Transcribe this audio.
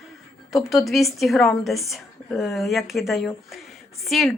Тобто 200 грам десь я кидаю. Сіль.